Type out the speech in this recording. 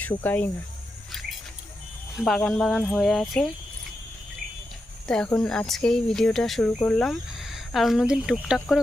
শুকাই না, বাগান বাগান হয়ে আছে। তো এখন আজকেই ভিডিওটা শুরু করলাম, আর অন্যদিন টুকটাক করে।